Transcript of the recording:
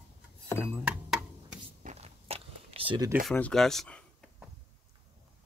Remember? See the difference, guys?